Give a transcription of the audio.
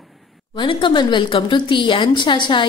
வணக்கம் and welcome to Thee and Shasha.